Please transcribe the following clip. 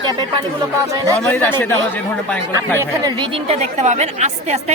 ট্যাপের পানিগুলো পাওয়া যায় না। নরমালি রাজশাহীতে আমরা যে ধরনের পানিগুলো খাই। আপনি এখানে রিডিংটা দেখতে পাবেন আস্তে আস্তে।